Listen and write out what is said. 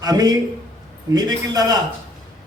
मी देखील दादा.